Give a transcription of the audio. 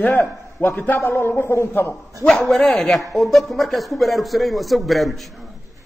Jihaad waa kitaab alloo lagu xuguntamo, wax wanaaga oo dadku markaas ku baraarugsanayn oo isagu baraaruji.